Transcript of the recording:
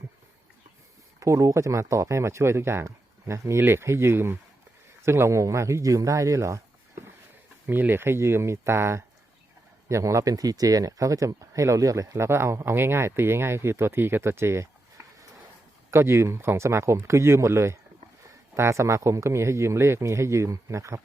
ผู้รู้ก็จะมาตอบให้มาช่วยทุกอย่างนะมีเหล็กให้ยืม ซึ่งเรางงมากเฮ้ยยืมได้ด้วยเหรอ มีเหล็กให้ยืมมีตา อย่างของเราเป็น TJ เนี่ยเขาก็จะให้เราเลือกเลยเราก็เอาง่ายๆ ตีง่ายๆก็คือตัว T กับตัว J ก็ยืมของสมาคมคือยืมหมดเลย ตาสมาคมก็มีให้ยืมเลขมีให้ยืมนะครับ